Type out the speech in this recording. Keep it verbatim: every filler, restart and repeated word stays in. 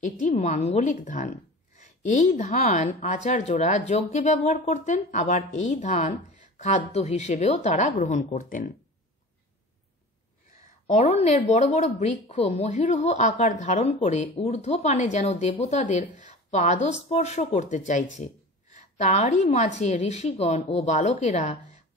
এটি মাঙ্গলিক ধান। এই ধান আচার্যরা যজ্ঞে ব্যবহার করতেন, আবার এই ধান খাদ্য হিসেবেও তারা গ্রহণ করতেন। অরণ্যের বড় বড় বৃক্ষ মহিরুহ আকার ধারণ করে ঊর্ধ্বপানে যেন দেবতাদের পাদস্পর্শ করতে চাইছে। তারই মাঝে ঋষিগণ ও বালকেরা।